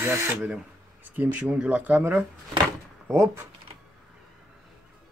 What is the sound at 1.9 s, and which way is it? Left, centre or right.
Speech, right.